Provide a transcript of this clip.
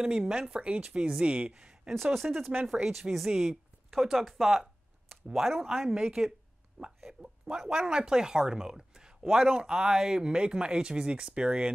Going to be meant for HVZ, and so since it's meant for HVZ, Kotok thought, why don't I make it, why don't I play hard mode? Why don't I make my HVZ experience